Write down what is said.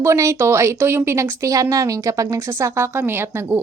Kubo na ito ay ito yung pinagstihan namin kapag nagsasaka kami at nag